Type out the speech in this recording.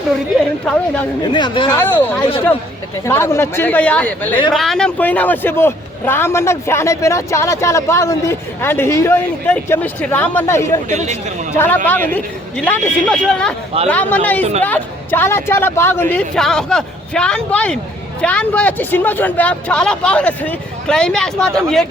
Review ఏం problem? నా ఇష్టం, నాకు నచ్చింది భయ్యా. ప్రాణం పోయినా వచ్చేపు రామన్నకు ఫ్యాన్ అయిపోయినా. చాలా చాలా బాగుంది. అండ్ హీరోయిన్ ఇద్దరి chemistry, Ramanna heroine chemistry చాలా బాగుంది. ఇలాంటి సినిమా చూడాలన్నా రామన్న is back. చాలా చాలా బాగుంది. ఒక ఫ్యాన్ బాయ్ వచ్చి సినిమా చూడండి భయ్యా, చాలా బాగా నచ్చింది. క్లైమాక్స్ మాత్రం.